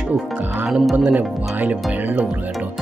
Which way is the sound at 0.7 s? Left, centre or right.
Centre.